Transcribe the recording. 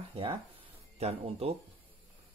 ya. Dan untuk